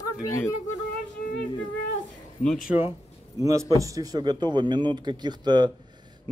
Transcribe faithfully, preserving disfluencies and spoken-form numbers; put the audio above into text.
Привет. Привет. Ну чё, у нас почти все готово. Минут каких-то.